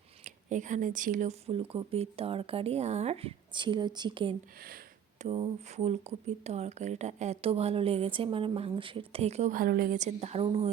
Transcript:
এখানে ছিল ফুলকপির তরকারি আর ছিল চিকেন। তো ফুলকপির তরকারিটা এত ভালো লেগেছে, মানে মাংসের থেকেও ভালো লেগেছে, দারুণ।